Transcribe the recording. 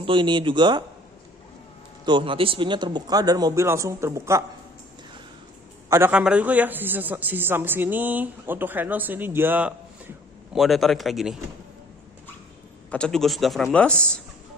Untuk ini juga. Tuh, nanti spionnya terbuka dan mobil langsung terbuka. Ada kamera juga ya sisi samping sini. Untuk handle sini dia mau ada tarik kayak gini. Kaca juga sudah frameless.